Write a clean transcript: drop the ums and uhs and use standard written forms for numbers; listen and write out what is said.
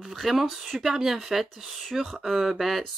Vraiment super bien faite sur